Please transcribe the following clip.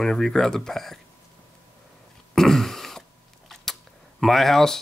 Whenever you grab the pack. My house,